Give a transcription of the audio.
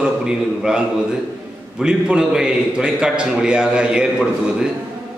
குடிநீர் வழங்குவது, விழிப்புணர்வை தொலைக்காட்சியின் வழியாக ஏற்படுத்துவது.